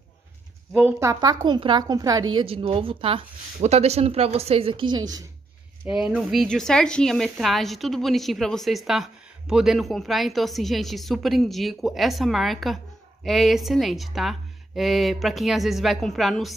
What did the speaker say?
Voltar pra comprar, compraria de novo, tá? Vou tá deixando pra vocês aqui, gente, no vídeo certinho a metragem, tudo bonitinho pra vocês tá podendo comprar. Então, assim, gente, super indico. Essa marca é excelente, tá? Pra quem às vezes vai comprar no